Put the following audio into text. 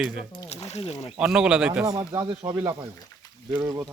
অন্যগুলা যাইতাছে। মাছ যা আছে সবই লাফাইবো, বেরোইবো।